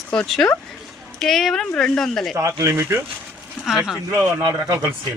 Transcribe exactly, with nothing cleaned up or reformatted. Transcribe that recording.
చేసుకోవచ్చు, కేవలం రెండు వందలే. Stock limit. Next ఇందులో నాలుగు రకాలు కలుస్తాయి.